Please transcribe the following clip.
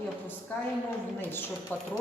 І опускаємо вниз, щоб патрон.